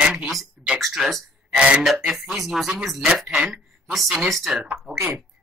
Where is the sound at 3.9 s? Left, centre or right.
Centre.